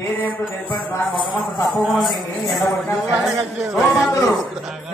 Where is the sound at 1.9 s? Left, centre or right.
Centre.